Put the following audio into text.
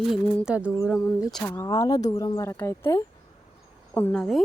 ఎంత దూరం ఉంది, చాలా దూరం వరకు అయితే ఉన్నది.